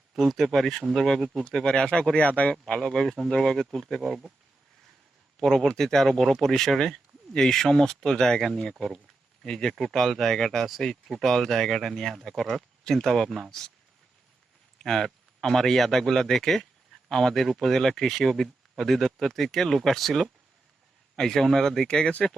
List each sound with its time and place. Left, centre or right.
0.1 s speech: centre
2.1 s speech: left
2.8 s speech: centre
4.0 s speech: centre
5.4 s speech: centre
14.8 s speech: centre